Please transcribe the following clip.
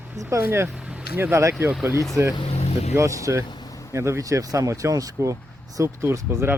Zupełnie w niedalekiej okolicy Bydgoszczy, mianowicie w Samociążku. Subtours, pozdrawiam.